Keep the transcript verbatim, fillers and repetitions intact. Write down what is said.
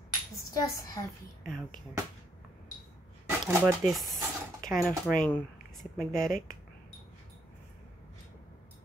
It's just heavy. Okay. How about this kind of ring? Is it magnetic?